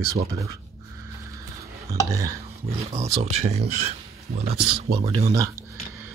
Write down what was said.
Swap it out, and we'll also change, well, that's while we're doing that.